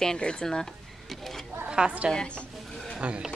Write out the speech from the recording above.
Standards in the pasta. Yes. Okay.